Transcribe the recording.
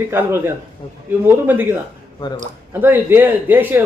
ಕಾಲ್ಗಳು ಇವು ಮೂರು ಮಂದಿಗೆ. ಬರೋಬರ್. ಅಂದ್ರೆ ಈ ದೇಶ.